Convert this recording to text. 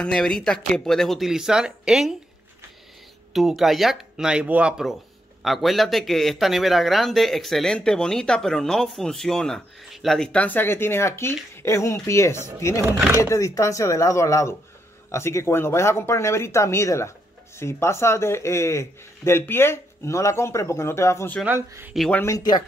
Neveritas que puedes utilizar en tu kayak Naiboa Pro. Acuérdate que esta nevera grande, excelente, bonita, pero no funciona. La distancia que tienes aquí es un pie. Tienes un pie de distancia de lado a lado. Así que cuando vayas a comprar neverita, mídela. Si pasa del pie, no la compres porque no te va a funcionar. Igualmente.